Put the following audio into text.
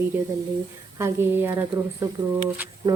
ವಿಡಿಯೋದಲ್ಲಿ. ಹಾಗೆ ಯಾರಾದರೂ ಹೊಸೊಬ್ಬರು.